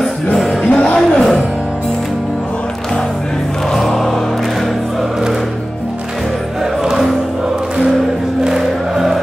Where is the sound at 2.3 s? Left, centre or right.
Centre.